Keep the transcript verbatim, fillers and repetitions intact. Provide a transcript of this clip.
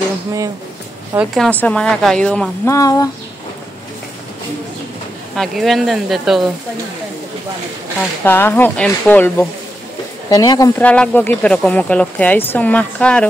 Dios mío. A ver que no se me haya caído más nada. Aquí venden de todo. Hasta ajo en polvo. Tenía que comprar algo aquí, pero como que los que hay son más caros.